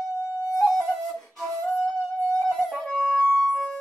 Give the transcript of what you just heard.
(no speech)